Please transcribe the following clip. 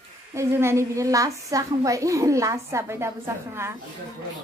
नै जोंना नैबेनो लास्ट जाखांबाय, लास्ट जाबाय, दाबो जाखाङा।